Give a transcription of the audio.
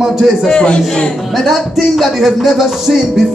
Of Jesus Christ. May that thing that you have never seen before.